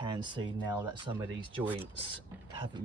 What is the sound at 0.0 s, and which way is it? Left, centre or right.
Speech, centre.